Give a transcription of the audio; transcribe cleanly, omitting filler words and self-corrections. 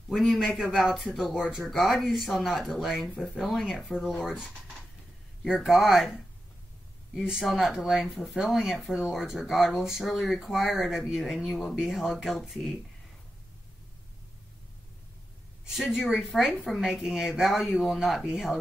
When you make a vow to the Lord your God, you shall not delay in fulfilling it, for the Lord your God. You shall not delay in fulfilling it, for the Lord your God will surely require it of you, and you will be held guilty. Should you refrain from making a vow, you will not be held